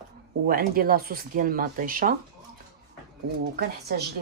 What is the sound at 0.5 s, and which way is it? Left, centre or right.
Speech, right.